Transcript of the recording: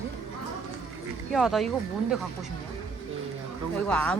야, 나 이거 뭔데 갖고 싶냐? 나 이거.